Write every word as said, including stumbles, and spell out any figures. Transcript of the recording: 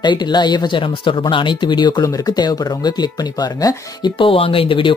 Title IFHRMS தொடர்பான அனைத்து வீடியோக்களும் இருக்கு. தேவைப்படுறவங்க கிளிக் பண்ணி பாருங்க. இப்போ வாங்க இந்த வீடியோ.